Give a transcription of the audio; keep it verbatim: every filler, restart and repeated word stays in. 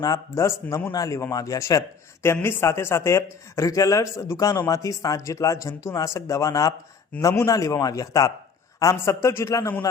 દસ નમૂના લેવામાં આવ્યા છે. તેમની સાથે સાથે રિટેલર્સ દુકાનોમાંથી સાત જેટલા જંતુનાશક દવાના નમૂના લેવામાં આવ્યા હતા. આમ સત્તર જેટલા નમૂના.